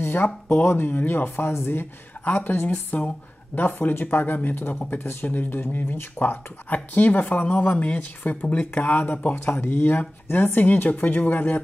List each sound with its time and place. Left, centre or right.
0.0 s speech: left
9.3 s speech: left